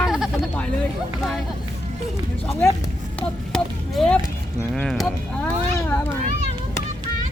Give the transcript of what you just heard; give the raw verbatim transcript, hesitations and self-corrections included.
จะไม่ต่อยเลยอะไร หนึ่งสองเว็บตบตบเว็บ นะ ตบอ่าเอาใหม่